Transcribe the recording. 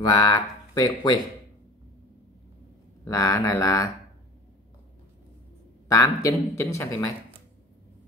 Và PQ là này là 899 cm.